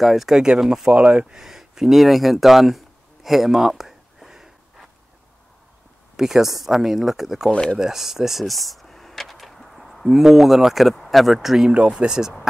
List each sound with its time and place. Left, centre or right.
0.0 s speech: centre; by 1.3 s right
1.3 s speech: centre
3.3 s a sound: centre
6.1 s speech: centre